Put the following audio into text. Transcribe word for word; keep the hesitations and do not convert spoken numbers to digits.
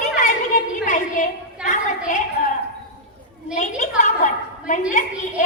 काळजी घेतली पाहिजे? त्यामध्ये अ, नैतिक वापर, म्हणजे की.